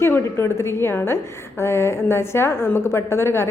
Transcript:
അങ്ങോട്ട് ഇട്ട് കൊടുത്തിരിക്കുകയാണ്. എന്ന് വെച്ചാൽ നമുക്ക് പെട്ടെന്നൊരു കറി.